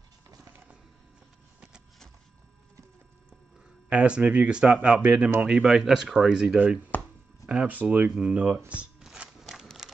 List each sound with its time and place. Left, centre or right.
3.9 s speech: centre
5.7 s speech: centre
7.4 s speech: right
9.4 s a sound: centre